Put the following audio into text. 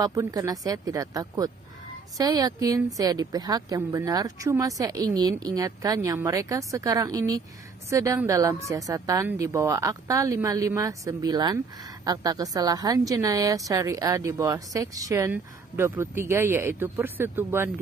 Apapun karena saya tidak takut. Saya yakin saya di pihak yang benar, cuma saya ingin ingatkan yang mereka sekarang ini sedang dalam siasatan di bawah Akta 559, Akta Kesalahan Jenayah Syariah di bawah Seksyen 23, iaitu persetubuhan.